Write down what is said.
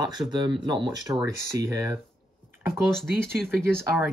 Of them, not much to really see here. Of course, these two figures are